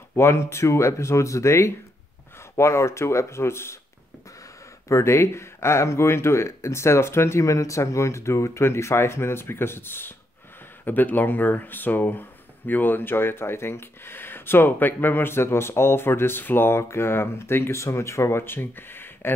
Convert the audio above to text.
1-2 episodes a day. 1 or 2 episodes per day. I'm going to, instead of 20 minutes, I'm going to do 25 minutes because it's a bit longer, so you will enjoy it, I think. So, PAC members, that was all for this vlog. Thank you so much for watching.